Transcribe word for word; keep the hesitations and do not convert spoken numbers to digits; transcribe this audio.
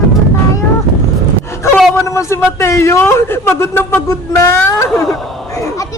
Tayo. Kawawa naman si Mateo. Pagod na pagod na. Ate.